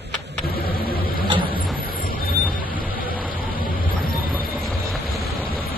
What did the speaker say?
(no speech)